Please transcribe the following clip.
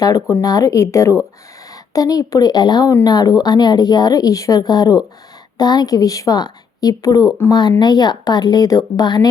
మాట్లాడుకున్నారు ఇద్దరు. తను ఇప్పుడు ఎలా ఉన్నాడు అని అడిగారు ఈశ్వర్ గారు. దానికి విశ్వ, ఇప్పుడు మా అన్నయ్య పర్లేదు బాగానే.